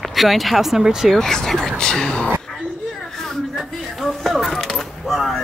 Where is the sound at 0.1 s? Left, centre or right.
Centre.